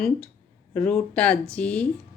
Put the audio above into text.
Rota G.